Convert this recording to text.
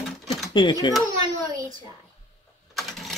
Give him one more try.